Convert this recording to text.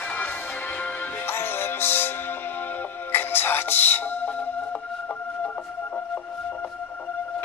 Our lips can touch.